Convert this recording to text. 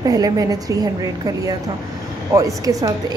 पहले मैंने 300 का लिया था। और इसके साथ।